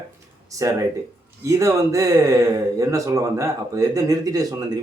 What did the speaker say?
சரி, ரைட்டு. இதை வந்து என்ன சொல்ல வந்தேன், அப்போ எதை நிறுத்திட்டே சொன்னேன் தெரியுமா?